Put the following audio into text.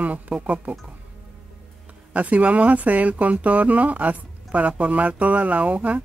Poco a poco. Así vamos a hacer el contorno para formar toda la hoja.